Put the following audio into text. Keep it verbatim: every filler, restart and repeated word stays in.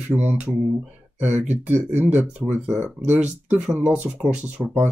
If you want to uh, get in depth with, uh, there's different lots of courses for Python.